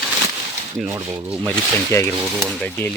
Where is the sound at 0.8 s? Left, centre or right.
Right.